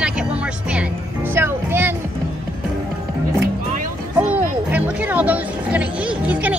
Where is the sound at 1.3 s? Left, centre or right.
Centre.